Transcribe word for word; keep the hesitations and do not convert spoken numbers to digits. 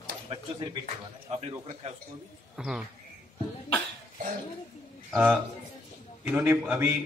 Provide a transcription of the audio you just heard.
बच्चों से रिपीट करवाना है, आपने रोक रखा है उसको अभी। हाँ। आ, इन्होंने अभी।